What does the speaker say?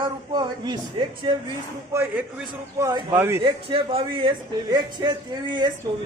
रुपये 20, 120 रुपये, 21 रुपये, 22, 122, 123.